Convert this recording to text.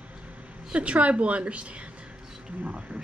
The tribe will understand.